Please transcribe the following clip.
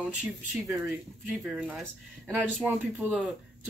She very nice, and I just want people to.